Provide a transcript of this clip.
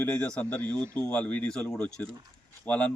Villages అందరు youth వాళ్ళు వీడీస్ వాళ్ళు కూడా వచ్చారు. వాళ్ళందరూ.